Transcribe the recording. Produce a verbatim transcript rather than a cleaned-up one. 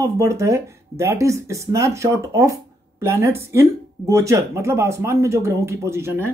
Of birth है that is snapshot of planets in Gochar, मतलब आसमान में जो ग्रहों की पोजीशन है।